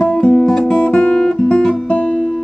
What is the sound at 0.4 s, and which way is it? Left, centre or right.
Guitar, centre.